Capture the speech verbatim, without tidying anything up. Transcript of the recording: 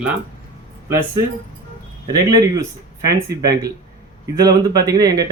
Plus regular use fancy bangle. இதில் வந்து பார்த்தீங்கன்னா எங்கிட்ட.